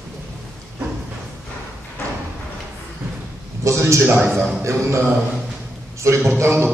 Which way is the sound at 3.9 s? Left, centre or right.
Right.